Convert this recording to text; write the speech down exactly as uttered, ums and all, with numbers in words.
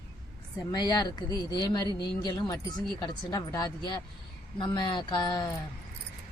செம்மையாக இருக்குது. இதே மாதிரி நீங்களும் மட்டி சிங்கி கிடச்சுன்னா விடாதீங்க. நம்ம க.